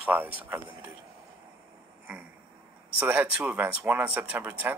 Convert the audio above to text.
Supplies are limited. So they had two events, one on September 10th.